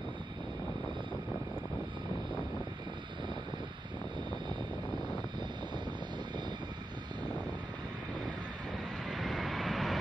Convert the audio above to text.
(no speech)